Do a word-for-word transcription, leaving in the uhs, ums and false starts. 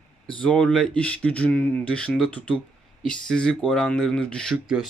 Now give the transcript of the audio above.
Zorla iş gücünün dışında tutup işsizlik oranlarını düşük gösteriyor.